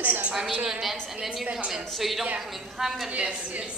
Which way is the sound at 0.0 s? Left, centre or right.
Right.